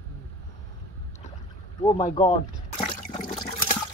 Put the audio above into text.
Oh my God.